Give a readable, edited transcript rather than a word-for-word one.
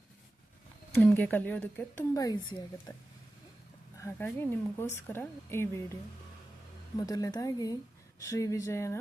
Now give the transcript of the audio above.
ನಿಮಗೆ ಕಲಿಯೋದಕ್ಕೆ ತುಂಬ ಈಸಿ ಆಗುತ್ತೆ. ಹಾಗಾಗಿ ನಿಮಗೋಸ್ಕರ ಈ ವಿಡಿಯೋ. ಮೊದಲನೇದಾಗಿ ಶ್ರೀ ವಿಜಯನ.